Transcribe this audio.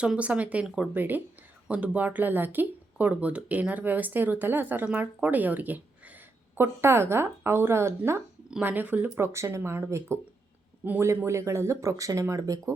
ಚೊಂಬು ಸಮೇತ ಏನು ಕೊಡಬೇಡಿ, ಒಂದು ಬಾಟ್ಲಲ್ಲಿ ಹಾಕಿ ಕೊಡ್ಬೋದು. ಏನಾದ್ರು ವ್ಯವಸ್ಥೆ ಇರುತ್ತಲ್ಲ, ಆ ಥರ ಮಾಡಿಕೊಡಿ ಅವರಿಗೆ. ಕೊಟ್ಟಾಗ ಅವರು ಅದನ್ನ ಮನೆ ಫುಲ್ಲು ಪ್ರೋಕ್ಷಣೆ ಮಾಡಬೇಕು, ಮೂಲೆ ಮೂಲೆಗಳಲ್ಲೂ ಪ್ರೋಕ್ಷಣೆ ಮಾಡಬೇಕು.